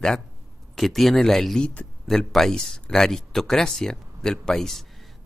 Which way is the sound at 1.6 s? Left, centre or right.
Centre.